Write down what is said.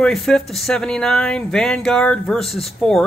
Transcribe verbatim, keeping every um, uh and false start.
Fifth of seventy-nine, Vanguard versus Force.